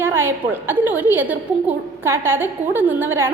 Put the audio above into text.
ആയപ്പോൾ അതിലൊരു എതിർപ്പും കാട്ടാതെ കൂടെ നിന്നവരാണ്.